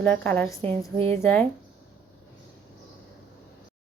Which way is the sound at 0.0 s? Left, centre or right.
Centre.